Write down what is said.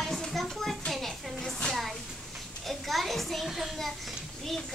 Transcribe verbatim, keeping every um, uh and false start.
Mars is the fourth planet from the sun. It got its name from the Greek.